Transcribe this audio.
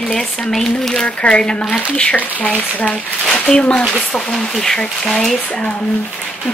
Sa may New Yorker na mga t-shirt, guys. Well, ito yung mga gusto kong t-shirt, guys. Yung